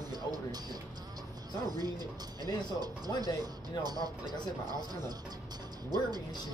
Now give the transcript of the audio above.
Get older and shit. So I'm reading it, and then so one day, you know, like I said, I was kind of worried and shit.